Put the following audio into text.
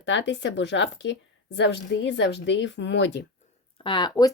Звертатися, бо жабки завжди-завжди в моді. Ось.